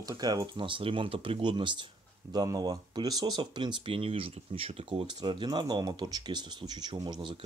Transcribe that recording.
Вот такая вот у нас ремонтопригодность данного пылесоса. В принципе, я не вижу тут ничего такого экстраординарного. Моторчик, если в случае чего, можно